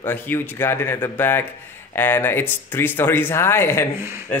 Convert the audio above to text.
A huge garden at the back, and it's 3 stories high, and